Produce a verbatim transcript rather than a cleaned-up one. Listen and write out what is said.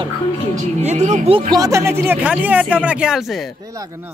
ई दुनू बुक कऽ देने छलियै, खालिए हेतै हमरा ख्याल से।